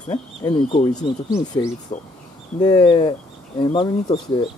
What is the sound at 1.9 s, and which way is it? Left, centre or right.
Speech, left.